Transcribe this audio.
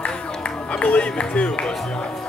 I believe it too, but.